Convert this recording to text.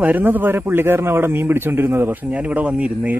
വരുന്നത് വരെ പുള്ളിക്കാരൻ അവിടെ മീൻ പിടിച്ചോണ്ടിരുന്നത്. പക്ഷെ ഞാനിവിടെ വന്നിരുന്നേ.